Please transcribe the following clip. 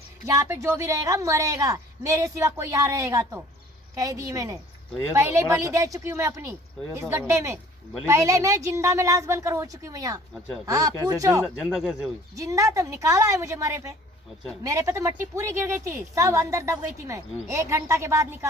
यहाँ पे जो भी रहेगा मरेगा, मेरे सिवा कोई यहाँ रहेगा तो कह दी मैंने। तो ये तो पहले ही बलि दे चुकी हूँ मैं अपनी इस तो ये तो गड्ढे में। पहले मैं जिंदा में लाश बनकर हो चुकी हूँ यहाँ। अच्छा, हाँ, पूछो। जिंदा कैसे हुई? जिंदा तो निकाला है मुझे मरे पे। अच्छा। मेरे पे तो मट्टी पूरी गिर गई थी, सब अंदर दब गई थी मैं। 1 घंटा के बाद निकाला।